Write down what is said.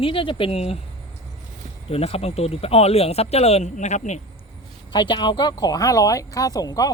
นี่น่าจะเป็น เดี๋ยวนะครับบางตัวดูไปอ๋อเหลืองซับเจริญนะครับนี่ ใครจะเอาก็ขอ500ค่าส่งก็